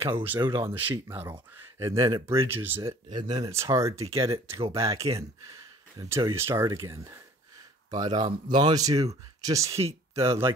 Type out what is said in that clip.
goes out on the sheet metal, and then it bridges it, and then it's hard to get it to go back in until you start again. But as long as you just heat the, like